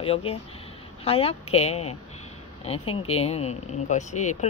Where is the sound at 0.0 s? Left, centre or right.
Centre.